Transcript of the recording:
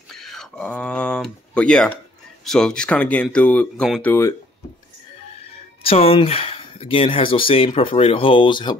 But yeah, so just kind of getting through it, going through it. Tongue, again, has those same perforated holes to help